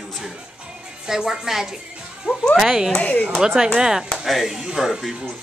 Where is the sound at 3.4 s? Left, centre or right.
Centre.